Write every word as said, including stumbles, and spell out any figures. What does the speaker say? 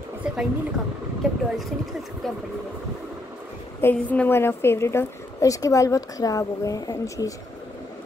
ऐसे कहीं नहीं लिखा कि आप डॉल से नहीं खेल सकते, आप बड़ी हो। इसमें मेरा फेवरेट है और इसके बाल बहुत ख़राब हो गए हैं। And cheese.